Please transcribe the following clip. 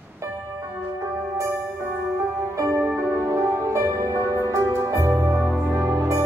(no speech)